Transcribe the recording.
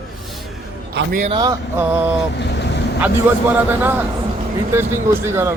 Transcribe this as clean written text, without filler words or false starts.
आम्ही आहे ना आज दिवसभरात आहे ना इंटरेस्टिंग गोष्टी करत.